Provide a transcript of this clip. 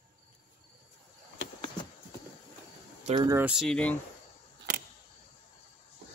Third row seating.